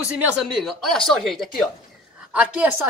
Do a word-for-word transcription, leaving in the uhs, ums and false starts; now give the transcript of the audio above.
E minhas amigas, olha só, gente, aqui, ó. Aqui essa